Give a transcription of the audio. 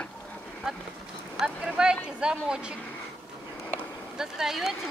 Открываете замочек, достаете.